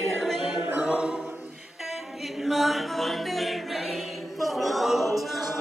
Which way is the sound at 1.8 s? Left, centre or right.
Centre.